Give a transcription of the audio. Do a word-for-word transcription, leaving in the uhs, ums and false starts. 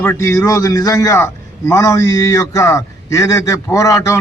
కాబట్టి ఈరోజు నిజంగా మనం ఈ యొక్క ఏదైతే పోరాటం.